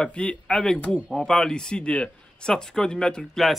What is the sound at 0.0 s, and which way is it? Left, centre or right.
Speech, left.